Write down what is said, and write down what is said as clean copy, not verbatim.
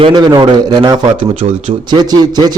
രേണുവിനോട് രന ഫാത്തിമ ചോദിച്ചു, ചേച്ചി.